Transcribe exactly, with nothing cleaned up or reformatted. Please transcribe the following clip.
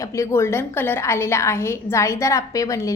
आपले golden colour आलेला आहे, जाळीदार आप्पे बनलेले.